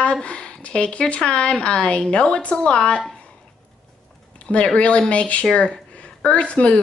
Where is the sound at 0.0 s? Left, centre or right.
Left.